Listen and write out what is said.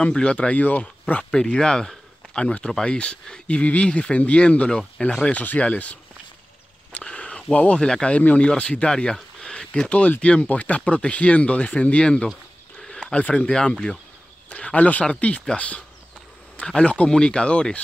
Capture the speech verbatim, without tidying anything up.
Amplio ha traído prosperidad a nuestro país y vivís defendiéndolo en las redes sociales. O a vos de la Academia Universitaria, que todo el tiempo estás protegiendo, defendiendo al Frente Amplio. A los artistas, a los comunicadores.